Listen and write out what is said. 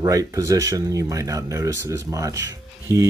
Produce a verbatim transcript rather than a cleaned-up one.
Right position, you might not notice it as much. He